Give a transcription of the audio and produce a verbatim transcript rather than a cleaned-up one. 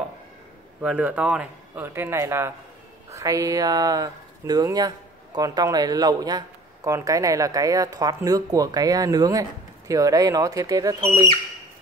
Và lửa to này. Ở trên này là khay uh, nướng nhá, còn trong này là lẩu nhá. Còn cái này là cái thoát nước của cái nướng ấy. Thì ở đây nó thiết kế rất thông minh.